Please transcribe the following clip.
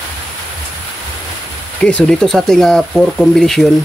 Okay, so dito sa ating 4 combination.